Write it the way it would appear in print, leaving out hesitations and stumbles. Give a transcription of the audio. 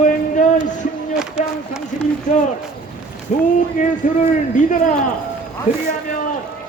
사도행전 16장 31절 주 예수를 믿으라. 그리하면.